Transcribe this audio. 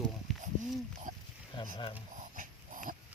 ห้ามห้าม